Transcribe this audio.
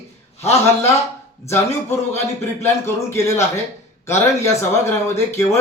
हा हल्ला जाणीवपूर्वक आणि प्रीप्लॅन करून केलेला आहे, कारण या सभागृहामध्ये केवळ